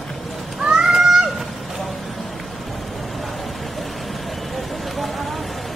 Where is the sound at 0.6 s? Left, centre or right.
Centre.